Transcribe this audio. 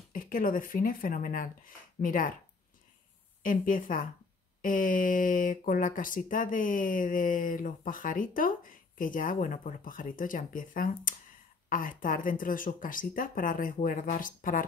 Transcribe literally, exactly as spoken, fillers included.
Es que lo define fenomenal. Mirar, empieza eh, con la casita de, de los pajaritos, que ya, bueno, pues los pajaritos ya empiezan a estar dentro de sus casitas para resguardar, para